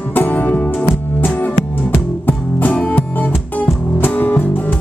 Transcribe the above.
(no speech)